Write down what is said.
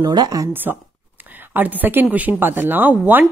Answer. அடுத்து second question பார்த்தலாம். 1.